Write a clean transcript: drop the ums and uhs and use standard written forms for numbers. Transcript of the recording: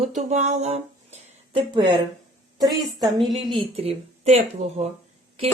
Готувала. Тепер 300 мл теплого.